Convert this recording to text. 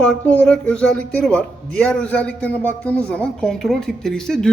Farklı olarak özellikleri var. Diğer özelliklerine baktığımız zaman kontrol tipleri ise